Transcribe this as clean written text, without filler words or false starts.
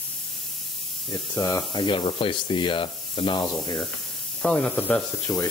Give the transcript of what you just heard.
I gotta replace the nozzle here. Probably not the best situation.